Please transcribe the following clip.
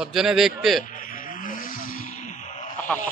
सब जने देखते।